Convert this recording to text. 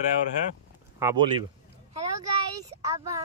Driver है। हाँ बोली। हेलो गाइस, अब।